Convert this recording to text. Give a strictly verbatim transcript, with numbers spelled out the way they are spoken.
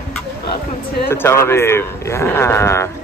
Welcome to, to Tel Aviv. Yeah.